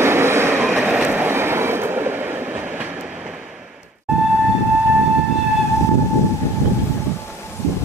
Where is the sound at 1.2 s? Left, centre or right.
Right.